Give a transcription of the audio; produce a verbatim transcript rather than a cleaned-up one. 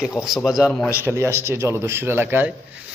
কক্সবাজার মহেশখালী আসছে জলদস্যুর এলাকায়।